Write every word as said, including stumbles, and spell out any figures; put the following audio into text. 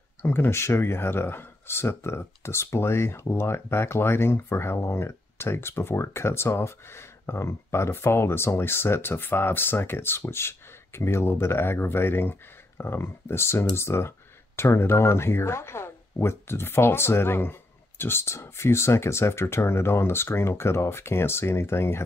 I'm gonna show you how to set the display light backlighting for how long it takes before it cuts off. Um, by default, it's only set to five seconds, which can be a little bit aggravating. Um, as soon as the turn it on here with the default setting, just a few seconds after turning it on, the screen will cut off. You can't see anything. You have